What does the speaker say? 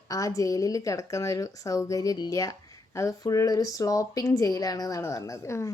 ആ ജയിലിൽ കിടക്കുന്ന ഒരു സൗകര്യം ഇല്ല, അത് ഫുള്ളൊരു സ്ലോപ്പിംഗ് ജയിലാണ് എന്നാണ് പറഞ്ഞത്.